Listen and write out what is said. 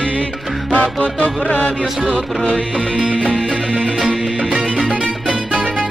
Από το βράδυ στο πρωί.